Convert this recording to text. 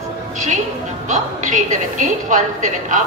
Train number 37817 up.